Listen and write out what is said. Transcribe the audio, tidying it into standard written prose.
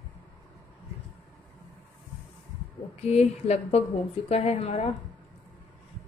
Okay, लगभग हो चुका है हमारा।